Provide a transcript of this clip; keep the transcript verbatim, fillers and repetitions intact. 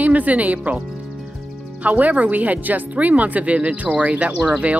Same as in April. However, we had just three months of inventory that were available.